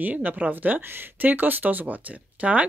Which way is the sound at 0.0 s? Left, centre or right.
Right.